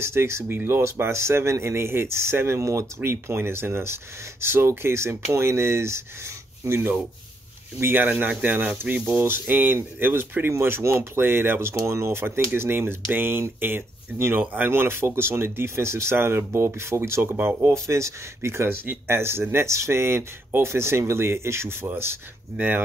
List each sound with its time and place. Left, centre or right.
0.0 s speech: right
3.0 s speech: right
7.8 s speech: right
10.6 s speech: right
11.1 s speech: right
14.4 s speech: right
14.7 s speech: right
17.8 s speech: right